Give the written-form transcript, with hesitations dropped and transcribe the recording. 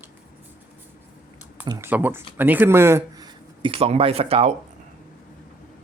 สมมติอันนี้ขึ้นมือ อีกสองใบ scout